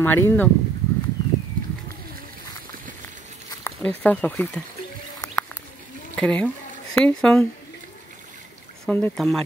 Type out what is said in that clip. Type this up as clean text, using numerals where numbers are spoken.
Tamarindo. Estas hojitas. Creo. Sí, son de tamarindo.